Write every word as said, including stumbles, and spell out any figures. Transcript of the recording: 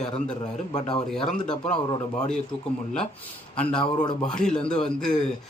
இறந்துடுறாரு. But அவர் இறந்துட்ட அப்புறம் அவரோட பாடியை தூக்க முடியல. அண்ட் அவரோட பாடியிலேருந்து வந்து.